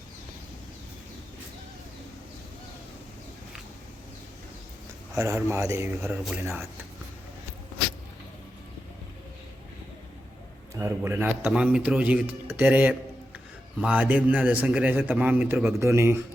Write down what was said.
હર હર મહાદેવ, હર હર ભોલેનાથ, હર ભોલેનાથ. તમામ મિત્રો જે અત્યારે મહાદેવના દર્શન કર્યા છે, તમામ મિત્રો ભક્તોને.